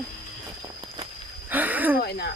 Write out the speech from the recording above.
ลอยน่ะ